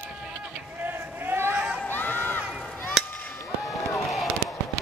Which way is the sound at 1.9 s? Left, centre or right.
Left.